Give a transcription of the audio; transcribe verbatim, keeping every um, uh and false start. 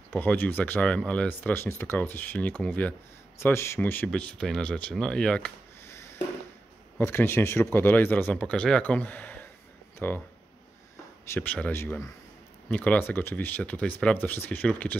Pochodził, zagrzałem, ale strasznie stukało coś w silniku. Mówię, coś musi być tutaj na rzeczy. No i jak odkręciłem śrubkę od oleju, zaraz wam pokażę jaką, to się przeraziłem. Nikolasek oczywiście tutaj sprawdza wszystkie śrubki, czy